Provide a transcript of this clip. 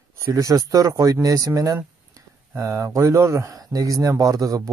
Сүйлөшөсүздөр койдун ээси менен. Койлор негизинен баардыгы.